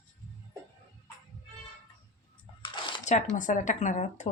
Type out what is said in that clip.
चाट मसाला टाकणार आहोत.